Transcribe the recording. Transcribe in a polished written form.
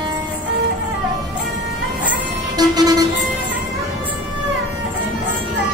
(no speech)